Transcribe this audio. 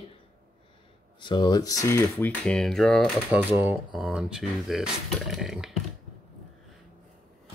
So let's see if we can draw a puzzle onto this thing.